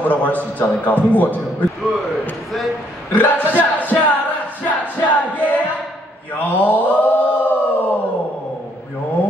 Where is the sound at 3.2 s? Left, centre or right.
Left.